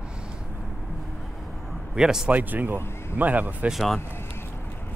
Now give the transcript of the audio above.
We got a slight jingle. We might have a fish on.